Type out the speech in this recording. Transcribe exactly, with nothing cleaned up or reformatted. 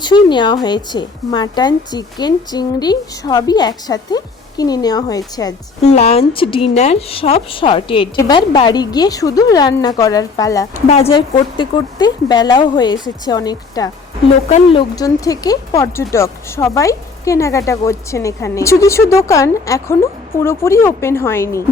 কিছুই নেওয়া হয়েছে, মাটন, চিকেন, চিংড়ি সবই একসাথে কিনে নেওয়া হয়েছে আজ। লাঞ্চ, ডিনার সব সর্টেড। এবার বাড়ি গিয়ে শুধু রান্না করার পালা। বাজার করতে করতে বেলাও হয়ে এসেছে অনেকটা। লোকাল লোকজন থেকে পর্যটক সবাই কেনাকাটা করছেন এখানে। কিছু কিছু দোকান এখনো পুরোপুরি ওপেন হয়নি।